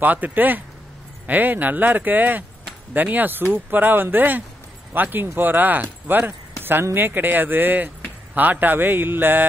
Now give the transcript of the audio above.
பார்த்துட்டு, ஏ நல்லா இருக்கே, தனியா சூப்பராக வந்து வாக்கிங் போகிறா, வர் சன்னே கிடையாது, ஹாட்டாகவே இல்லை.